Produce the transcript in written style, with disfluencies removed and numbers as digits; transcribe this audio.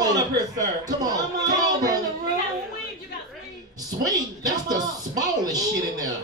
On up here, sir. Come on. Come on, brother. You got swing. Swing? That's the smallest shit in there.